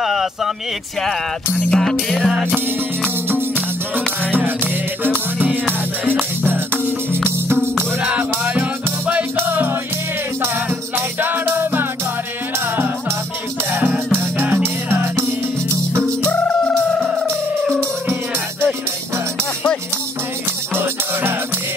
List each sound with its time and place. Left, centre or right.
0.0 s a sound: centre
1.7 s music: centre
3.3 s music: right
5.0 s music: right
8.1 s music: right
9.4 s music: right
11.0 s music: right
16.3 s fowl: left
16.7 s music: centre
20.7 s music: right